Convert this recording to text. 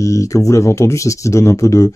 Comme vous l'avez entendu, c'est ce qui donne un peu de